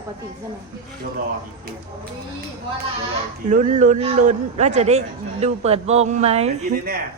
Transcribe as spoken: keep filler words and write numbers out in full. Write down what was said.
ปกติใช่ไหม เดี๋ยวรออีกที เดี๋ยวรออีกที ลุ้นลุ้นลุ้นว่าจะได้ดูเปิดวงไหม แต่ที่แน่